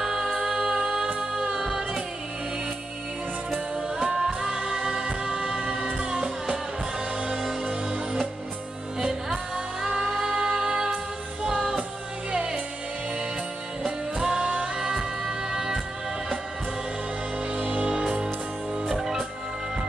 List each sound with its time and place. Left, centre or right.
0.4 s music: right
1.5 s music: centre
4.0 s music: centre
4.6 s music: right
7.6 s music: right
9.0 s music: centre
13.8 s music: right
17.6 s music: right
17.8 s music: right
18.9 s music: centre